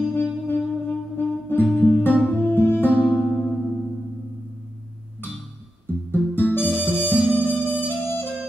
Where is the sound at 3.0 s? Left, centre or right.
Left.